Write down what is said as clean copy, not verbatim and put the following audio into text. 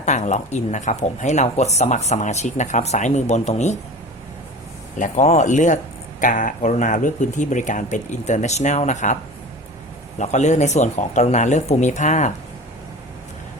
ต่างล็อกอินนะครับผมให้เรากดสมัครสมาชิกนะครับซ้ายมือบนตรงนี้ แล้วก็เลือกการกรุณาเลือกพื้นที่บริการเป็น International นะครับ เราก็เลือกในส่วนของกรุณาเลือกภูมิภาค